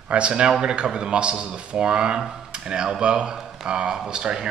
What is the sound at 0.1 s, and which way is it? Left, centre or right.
A man's voice, right.